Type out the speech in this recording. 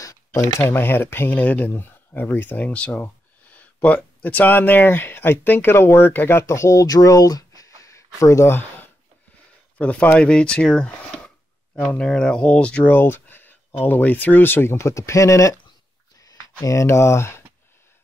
by the time I had it painted and everything. So, but it's on there. I think it'll work. I got the hole drilled for the 5/8 here down there. That hole's drilled all the way through so you can put the pin in it. And